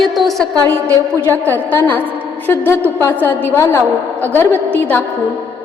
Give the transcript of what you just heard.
तो सकाळी देवपूजा करतानाच शुद्ध तुपाचा दिवा लावून अगरबत्ती दाखवून.